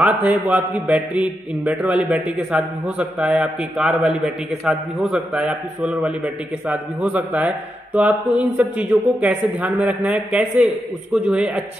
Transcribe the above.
बात है वो आपकी बैटरी, इन्वर्टर वाली बैटरी के साथ भी हो सकता है, आपकी कार वाली बैटरी के साथ भी हो सकता है, आपकी सोलर वाली बैटरी के साथ भी हो सकता है। तो आपको इन सब चीज़ों को कैसे ध्यान में रखना है, कैसे उसको जो है अच्छे।